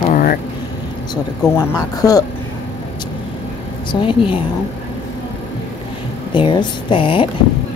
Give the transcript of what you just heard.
Card so to go in my cup. So anyhow, there's that.